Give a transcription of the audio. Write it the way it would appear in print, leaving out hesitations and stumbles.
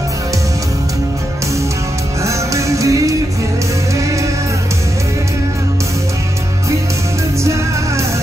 I'm in deep, yeah. In the time.